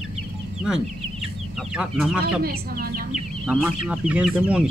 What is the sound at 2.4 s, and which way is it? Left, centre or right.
Speech, right.